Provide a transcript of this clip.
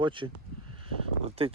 Очі. Летить.